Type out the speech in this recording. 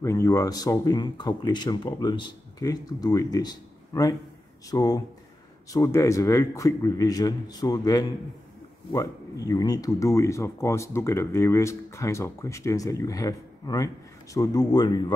when you are solving calculation problems, okay, to do with this, right? So that is a very quick revision. So then what you need to do is, of course, look at the various kinds of questions that you have, all right? So do go and revise.